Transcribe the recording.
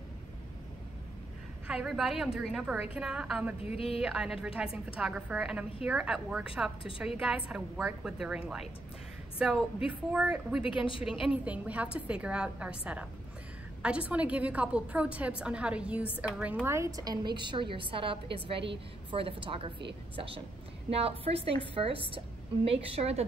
Hi everybody, I'm Darina Barykina. I'm a beauty and advertising photographer, and I'm here at Workshop to show you guys how to work with the ring light. So before we begin shooting anything, we have to figure out our setup. I just want to give you a couple pro tips on how to use a ring light and make sure your setup is ready for the photography session. Now, first things first, make sure that